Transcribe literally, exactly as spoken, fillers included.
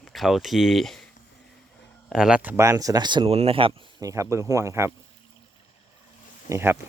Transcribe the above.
เขาที่ อ่ารัฐบาลสนับสนุนนะครับนี่ครับเบื้องห่วงครับ นี่ครับ